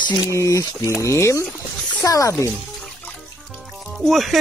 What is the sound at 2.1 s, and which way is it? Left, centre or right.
Speech, left.